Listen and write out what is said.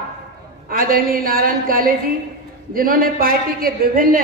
आदरणीय नारायण काले जी, जिन्होंने पार्टी के विभिन्न।